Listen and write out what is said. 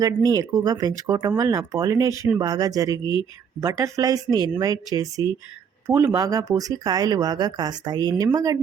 గడ్డిని ఎక్కువగా పెంచుకోవటం వలన పాలినేషన్ బాగా జరిగి బటర్ఫ్లైస్ని ఇన్వైట్ చేసి పూలు బాగా పూసి కాయలు బాగా కాస్తాయి. నిమ్మగడ్డి.